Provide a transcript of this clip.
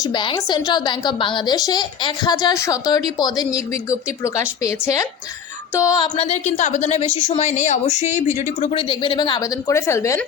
Bank, central bank of বাংলাদেশে 1017টি পদে নিয়োগ বিজ্ঞপ্তি প্রকাশ পেয়েছে। তো আপনাদের কিন্তু আবেদনের বেশি সময় নেই, অবশ্যই ভিডিওটি পুরোপুরি দেখবেন এবং আবেদন করে ফেলবেন।